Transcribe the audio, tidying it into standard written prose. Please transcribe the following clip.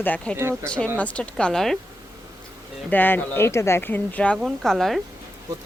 দেখা, এটা হচ্ছে mustard colour. দেন এইটা দেখেন ড্রাগন কালার।